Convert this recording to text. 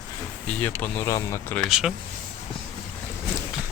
Є панорамна криша.